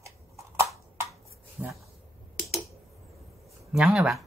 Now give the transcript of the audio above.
Đó. Nhấn các bạn.